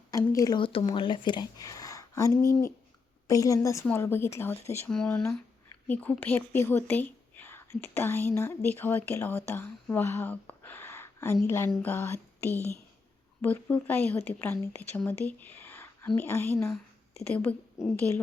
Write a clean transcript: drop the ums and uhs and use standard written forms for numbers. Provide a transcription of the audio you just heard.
आम्ही गेलो होतो मॉलला फिराय आणि मी पहिल्यांदाच मॉल बघितला होता, त्याच्यामुळं ना मी खूप हॅप्पी होते. आणि तिथं आहे ना देखावा केला होता, वाघ आणि लांडगा, हत्ती, भरपूर काही होते प्राणी त्याच्यामध्ये. आम्ही आहे ना तिथे गेलो.